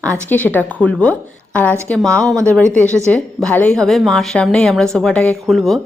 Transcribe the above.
আজকে সেটা খুলবো। আর আজকে মাও আমাদের বাড়িতে এসেছে, ভালোই হবে, মার সামনেই আমরা সোফাটাকে খুলবো।